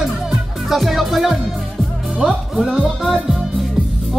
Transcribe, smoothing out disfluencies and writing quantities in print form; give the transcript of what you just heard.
Sasayaw pa yan. Oh, wala hawakan.